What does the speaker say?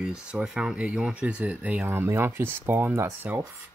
So I found it launches spawn.self.